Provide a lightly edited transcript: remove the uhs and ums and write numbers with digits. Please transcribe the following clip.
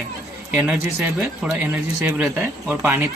Energy save है, थोड़ा energy save रहता है और पानी।